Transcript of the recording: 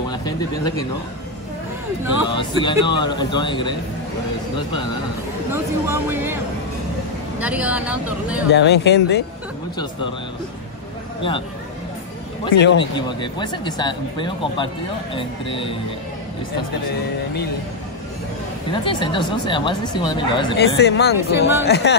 Como la gente piensa que no. No. Pero si ganó el torneo de Grefg, pues no es para nada. No, sí juega muy bien. Darik ha ganado torneos. Ya ven, gente. Muchos torneos. Mira, puede ser que me equivoqué. Puede ser que sea un premio compartido entre estas personas. Entre 1000. Y no tiene sentido, son más de 50 mil dólares de premio. Ese manco. Ese manco.